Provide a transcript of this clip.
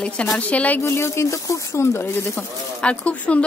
আর সেলাইগুলিও কিন্তু খুব সুন্দর, এই যে দেখুন, আর খুব সুন্দর।